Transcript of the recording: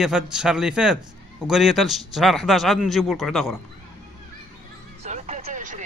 في هذا الشهر اللي فات، وقال لي حتى شهر 11 عاد نجيبوا لك وحده أخرى. 23.